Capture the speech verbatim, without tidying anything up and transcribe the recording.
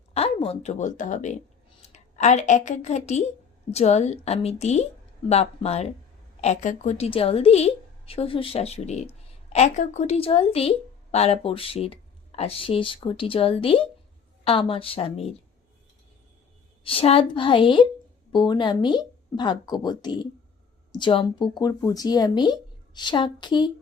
আর মন্ত্র বলতে হবে। আর এক এক ঘাটি জল আমি দিই বাপ মার, এক এক ঘটি জল দিই শ্বশুর শাশুড়ির, এক এক ঘটি জল দিই পাড়াপড়শির, আর শেষ ঘটি জল দিই আমার স্বামীর। সাত ভাইয়ের বোন আমি ভাগ্যবতী, যমপুকুর পুজি আমি সাক্ষী।